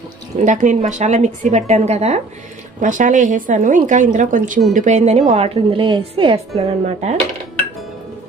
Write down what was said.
ఇందాక నేను మసాలా మిక్సీ పట్టాను కదా, మసాలా వేసేసాను. ఇంకా ఇందులో కొంచెం ఉండిపోయిందని వాటర్ ఇందులో వేసి వేస్తున్నాను అనమాట.